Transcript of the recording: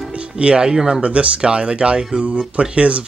Yeah, you remember this guy, the guy who put his